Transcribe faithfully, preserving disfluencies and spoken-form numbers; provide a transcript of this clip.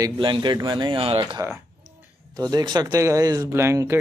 एक ब्लैंकेट मैंने यहाँ रखा है। तो देख सकते हैं गाइस ब्लैंकेट।